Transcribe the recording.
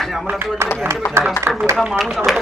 आणि आम्हाला असं वाटलं की ह्याच्यापेक्षा जास्त मोठा माणूस आमच्या.